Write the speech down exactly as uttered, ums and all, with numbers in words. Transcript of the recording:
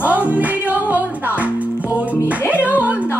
범 내려온다, 봄이 내려온다.